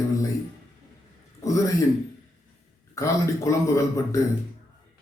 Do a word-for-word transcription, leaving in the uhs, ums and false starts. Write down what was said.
குதிரையின் காலடி குளம்புகள் பட்டு.